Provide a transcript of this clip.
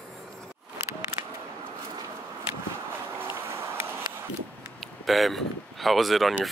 Babe, how was it on your